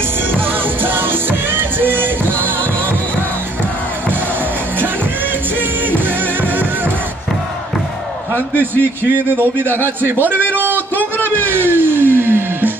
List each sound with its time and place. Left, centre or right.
1.5 s music: right
9.4 s a man's voice: right
10.5 s a sound: right
11.4 s music: right